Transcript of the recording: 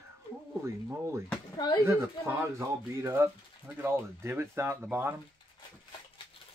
Holy moly. And then the pot is all beat up. Look at all the divots down at the bottom.